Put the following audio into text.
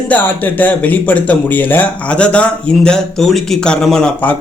இந்த ஆட்டத்தை வெளிப்படுத்த முடியலை. அதை தான் இந்த தோல்விக்கு காரணமாக நான் பார்க்க.